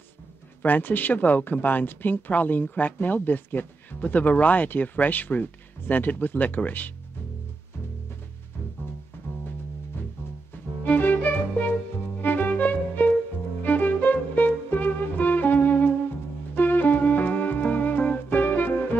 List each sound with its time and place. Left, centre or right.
0.7 s speech: left
10.8 s music: left